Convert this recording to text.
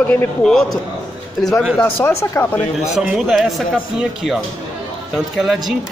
Videogame pro outro, eles vão mudar só essa capa, né? Ele só muda essa capinha aqui, ó. Tanto que ela é de